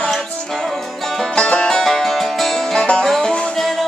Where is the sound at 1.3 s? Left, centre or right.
Left.